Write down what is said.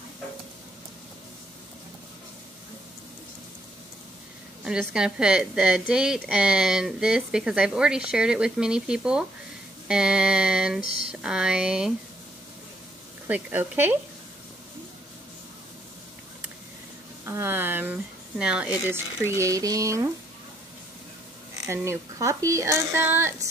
I'm just going to put the date and this because I've already shared it with many people, and I click OK. Now it is creating a new copy of that.